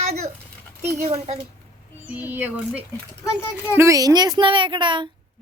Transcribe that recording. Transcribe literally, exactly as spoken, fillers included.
కాదు, తీయగుంటది. తీయగుంది. నువ్వేం చేస్తున్నావే అక్కడ?